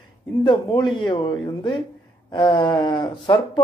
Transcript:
இந்த மூலிகையை வந்து சர்ப்ப.